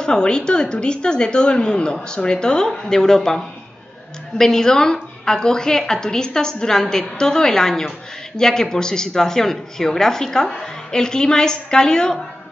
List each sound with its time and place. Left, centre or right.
0.0 s speech: left
4.4 s speech: centre